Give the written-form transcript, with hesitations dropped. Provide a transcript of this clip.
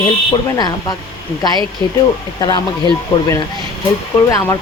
Help করবে না, বা গায়ে খেটেও তারা আমাকে হেল্প করবে না, হেল্প করবে আমার।